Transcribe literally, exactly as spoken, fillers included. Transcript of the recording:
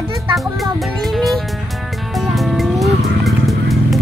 Aku mau beli nih. Yang ini.